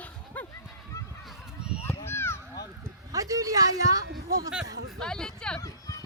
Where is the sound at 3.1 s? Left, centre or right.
Right.